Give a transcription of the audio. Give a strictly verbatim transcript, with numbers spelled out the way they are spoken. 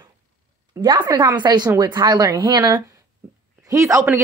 Y'all seen a conversation with Tyler and Hannah. He's open to get.